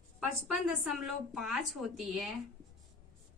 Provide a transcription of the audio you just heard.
55.5 होती है।